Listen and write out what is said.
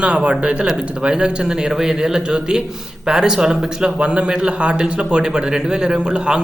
Award అయితే లభించింది. వైజాగ్ చెందిన 25 ఏళ్ల జ్యోతి ప్యారిస్ ఒలింపిక్స్లో 100 మీటర్ల హార్డిల్స్లో పోటీ పడింది. 2023లో హాంగ్